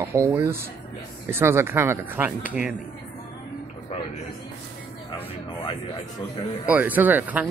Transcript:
The hole is. It smells like kind of like a cotton candy. That's probably it is. I don't even know. I just looked at it. Oh, it smells like a cotton.